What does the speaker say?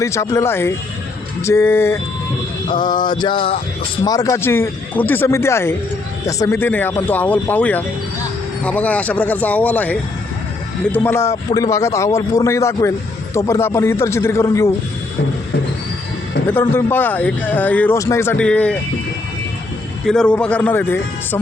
छापलेला आहे. जे ज्या स्मारकाची कृती समिती आहे त्या समितीने आपण तो अहवाल पाहूया. हा बघा, अशा प्रकारचा अहवाल आहे. मी तुम्हाला पुढील भागात अहवाल पूर्णही दाखवेल, तोपर्यंत आपण इतर चित्रीकरण घेऊ. मित्रांनो, तुम्ही बघा, एक ही रोषणाईसाठी हे पिलर उभा करणार आहे ते.